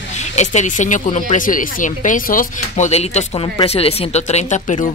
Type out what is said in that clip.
Este diseño con un precio de 100 pesos, modelitos con un precio de 130, pero